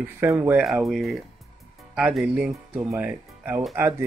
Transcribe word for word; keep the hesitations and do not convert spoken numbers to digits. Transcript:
Firmware, I will add a link to my I will add the